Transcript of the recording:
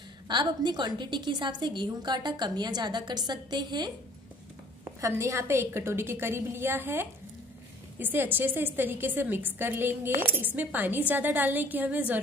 आप अपनी क्वांटिटी के हिसाब से गेहूं का आटा कम या ज़्यादा कर सकते हैं। हमने यहाँ पे एक कटोरी के करीब लिया है। इसे अच्छे से इस तरीके से मिक्स कर लेंगे। इसमें पानी ज़्यादा डालने की हमें ज़रूरत।